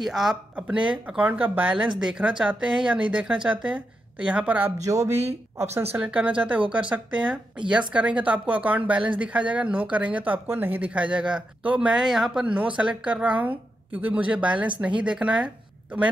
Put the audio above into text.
कि आप अपने अकाउंट का बैलेंस देखना चाहते हैं या नहीं देखना चाहते हैं। तो यहाँ पर आप जो भी ऑप्शन सेलेक्ट करना चाहते हैं वो कर सकते हैं। यस करेंगे तो आपको अकाउंट बैलेंस दिखाया जाएगा, नो करेंगे तो आपको नहीं दिखाया जाएगा। तो मैं यहाँ पर नो सेलेक्ट कर रहा हूँ क्योंकि मुझे बैलेंस नहीं देखना है। तो मैंने